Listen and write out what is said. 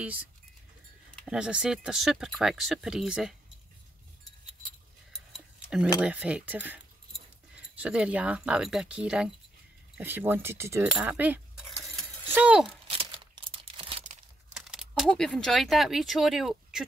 And as I said, they're super quick, super easy and really effective. So there you are, that would be a key ring if you wanted to do it that way. So I hope you've enjoyed that wee tutorial.